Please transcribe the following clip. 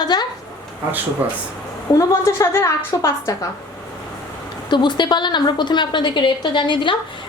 805। 49,805 টাকা। তো বুঝতে পারলেন, আমরা প্রথমে আপনাদেরকে রেটটা জানিয়ে দিলাম।